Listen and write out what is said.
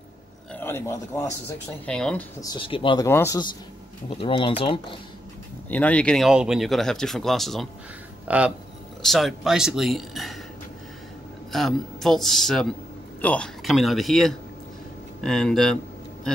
I need my other glasses actually. Hang on, let's just get my other glasses. I've got the wrong ones on. You know you're getting old when you've got to have different glasses on. So basically, faults coming over here, and